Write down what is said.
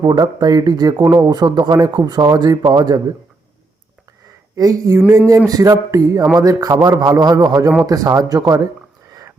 Product, তাই এটি যে কোনো ঔষধ দোকানে খুব সহজেই পাওয়া যাবে। এই ইউনিএনজাইম সিরাপটি আমাদের খাবার ভালোভাবে হজম হতে সাহায্য করে।